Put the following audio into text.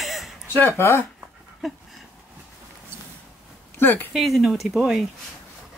Sherpa! Look. He's a naughty boy.